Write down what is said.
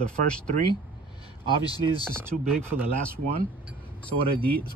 The first three. Obviously, this is too big for the last one. So what I did,